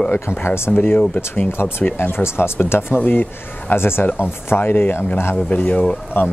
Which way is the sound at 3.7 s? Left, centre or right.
Left.